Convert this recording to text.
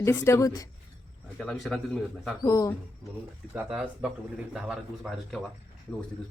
Disturb होत. आणि त्याला विश्रांतीच मिळत नाही सारखं उठते. म्हणून तिथं आता डॉक्टर बोलले 10-12 दिवस बाहेरच ठेवा व्यवस्थित.